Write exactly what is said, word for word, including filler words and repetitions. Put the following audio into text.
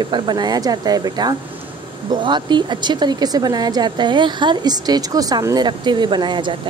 Paper बनाया जाता है बेटा, बहुत ही अच्छे तरीके से बनाया जाता है, हर स्टेज को सामने रखते हुए बनाया जाता है।